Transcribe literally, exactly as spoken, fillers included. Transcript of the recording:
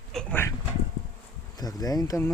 Так, де він там?